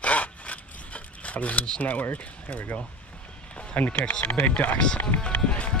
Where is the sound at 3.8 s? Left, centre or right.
Left.